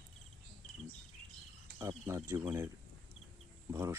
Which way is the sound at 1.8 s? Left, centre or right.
Centre.